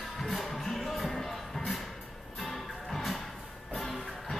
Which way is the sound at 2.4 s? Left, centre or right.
Centre.